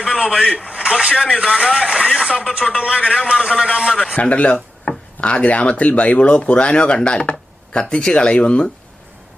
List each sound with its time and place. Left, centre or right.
0.6 s speech: centre
4.1 s speech: left